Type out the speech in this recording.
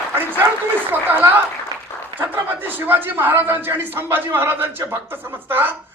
आणि जर तुम्ही स्वतःला छत्रपती शिवाजी महाराजांचे आणि संभाजी महाराजांचे भक्त समजता.